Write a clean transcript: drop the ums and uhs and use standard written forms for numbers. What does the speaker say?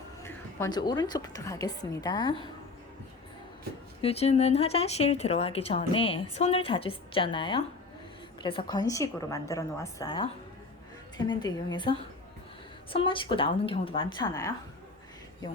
먼저 오른쪽부터 가겠습니다. 요즘은 화장실 들어가기 전에 손을 자주 씻잖아요. 그래서 건식으로 만들어 놓았어요. 세면대 이용해서 손만 씻고 나오는 경우도 많잖아요.